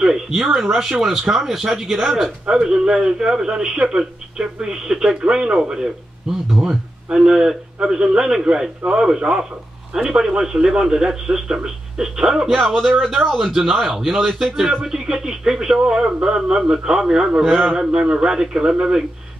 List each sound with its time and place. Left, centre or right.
0.0 s speech: centre
5.2 s a man's voice: right